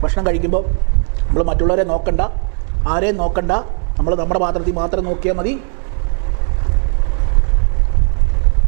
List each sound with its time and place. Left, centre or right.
0.0 s a man's voice: centre